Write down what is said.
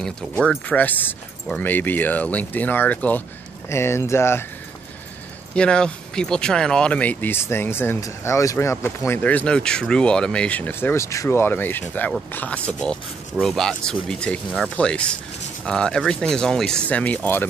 Into WordPress or maybe a LinkedIn article. And, you know, people try and automate these things, and I always bring up the point, there is no true automation. If there was true automation, if that were possible, robots would be taking our place. Everything is only semi-automated.